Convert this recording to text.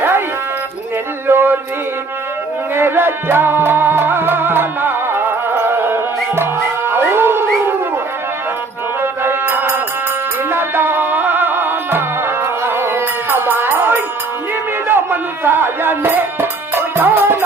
ఏయ్, నెల్లూరి నిరజాన చిన్నదాన నీ మీద మనుసాయనే.